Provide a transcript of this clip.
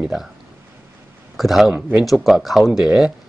그 다음 왼쪽과 가운데에